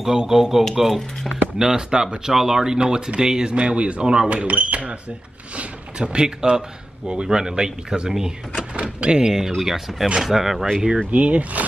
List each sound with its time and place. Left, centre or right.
0.0 s speech: centre
1.6 s speech: centre
3.5 s speech: right
4.3 s speech: right
5.6 s speech: right
9.3 s speech: centre
11.1 s speech: right